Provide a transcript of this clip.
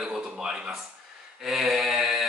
ることもあります。